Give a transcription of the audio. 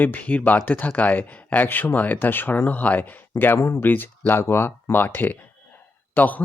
ভিড় বাড়তে থাকায় একসময় তা সরানো হয় গ্যামন ব্রিজ লাগোয়া মাঠে। তখন।